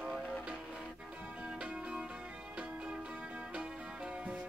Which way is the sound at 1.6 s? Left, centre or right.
Right.